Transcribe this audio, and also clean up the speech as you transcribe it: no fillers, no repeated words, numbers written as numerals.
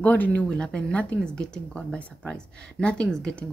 God knew will happen. Nothing is getting God by surprise. Nothing is getting.